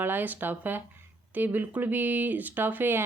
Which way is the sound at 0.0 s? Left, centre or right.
Right.